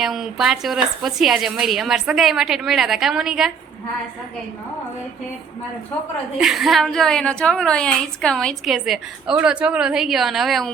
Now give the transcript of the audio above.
હું 5 વર્ષ પછી આજે મળી. અમારે સગાઈ માટે જ મળ્યા હતા, કા મોનિકા? હા, સગાઈમાં હો. હવે ઠેઠ મારો છોકરો થઈ ગયો. આમ જો, એનો છોકરો અહીંયા હિંચકામાં હિંચકે છે. અવડો છોકરો થઈ ગયો અને હવે હું.